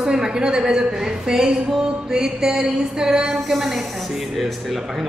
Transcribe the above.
Me imagino debes de tener Facebook, Twitter, Instagram, ¿qué manejas? Sí, la página.